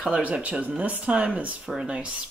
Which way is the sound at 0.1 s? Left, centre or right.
Right.